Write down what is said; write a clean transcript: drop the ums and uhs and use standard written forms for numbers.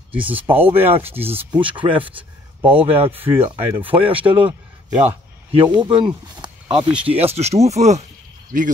Dieses Bauwerk, dieses Bushcraft-Bauwerk für eine Feuerstelle. Ja, hier oben habe ich die erste Stufe. Wie